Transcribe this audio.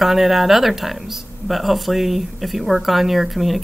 On it at other times. But hopefully, if you work on your communication,